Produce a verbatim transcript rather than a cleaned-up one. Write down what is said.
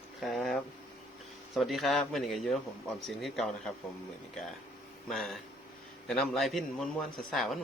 ครับ สวัสดีครับมื้อนี้ก็อยู่กับผมออมสินคือเก่านะครับ ผมมื้อนี้ก็ มา แนะนำลายพิณม่วนๆซ่าๆ